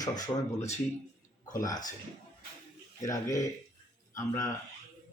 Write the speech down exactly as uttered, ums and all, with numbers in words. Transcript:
সবসময় বলেছি খোলা আছে। এর আগে আমরা।